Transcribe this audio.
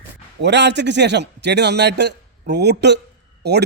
ഒരാഴ്ചക്ക് ശേഷം ചെടി നന്നായിട്ട് റൂട്ട് ഓടി.